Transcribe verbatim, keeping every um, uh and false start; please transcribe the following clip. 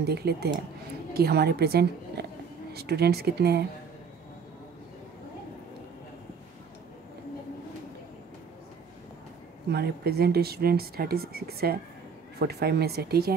देख लेते हैं कि हमारे प्रेजेंट स्टूडेंट्स कितने हैं। हमारे present students thirty six है फोर्टी फाइव में से, ठीक है।